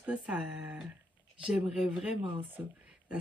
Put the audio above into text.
Ça, j'aimerais vraiment ça.